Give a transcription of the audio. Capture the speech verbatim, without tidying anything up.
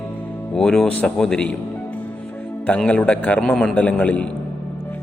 ഓരോ സഹോദരിയും തങ്ങളുടെ കർമ്മമണ്ഡലങ്ങളിൽ.